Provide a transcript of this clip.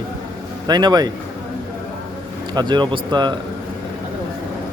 তাই না ভাই? কাজের অবস্থা।